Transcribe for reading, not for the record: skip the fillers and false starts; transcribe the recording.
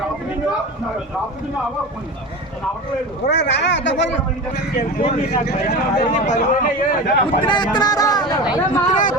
ఉత్తినే ఇస్తున్నారా? ఉత్తినే.